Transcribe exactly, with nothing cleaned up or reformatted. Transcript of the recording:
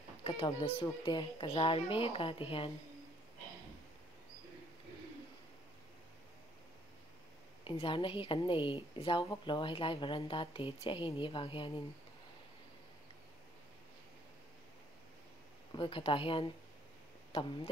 Ka thawmhnaw suk te ka zar mek a tihian. Inzarna hi kan nei zau vak lo a, helai veranda te chiah hi ni vang hianin vawikhatah hian tam.